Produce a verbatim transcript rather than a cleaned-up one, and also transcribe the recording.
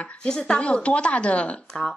其实能有多大的？好。